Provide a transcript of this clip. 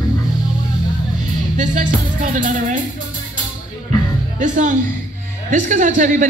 This next one is called Another Way. This song, this goes out to everybody.